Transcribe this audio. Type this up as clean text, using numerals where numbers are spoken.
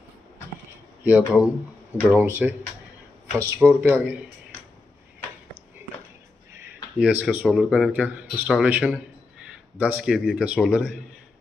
ये अब हम ग्राउंड से फर्स्ट फ्लोर पे आ गए। ये इसका सोलर पैनल का इंस्टॉलेशन है। 10 kVA का सोलर है।